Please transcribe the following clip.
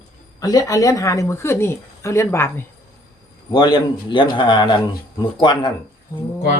อันเหรียญหานี่มื้อคืนนี่เอาเหรียญบาทนี่ บ่เหรียญหานั่นมื้อก่อนนั่น โอ้ ก่อ